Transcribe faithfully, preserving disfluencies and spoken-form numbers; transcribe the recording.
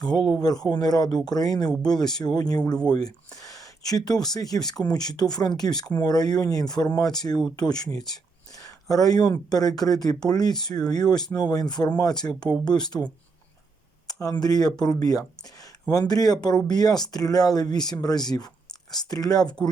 Голову Верховної Ради України вбили сьогодні у Львові. Чи то в Сихівському, чи то в Франківському районі, інформація уточнюється. Район перекритий поліцією, і ось нова інформація по вбивству Андрія Парубія. В Андрія Парубія стріляли вісім разів. Стріляв.